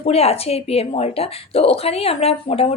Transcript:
আছে এই পিএম মলটা। তো ওখানেই আমরা মোটামুটি।